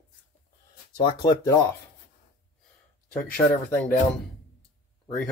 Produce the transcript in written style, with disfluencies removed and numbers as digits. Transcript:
So I clipped it off. Shut everything down,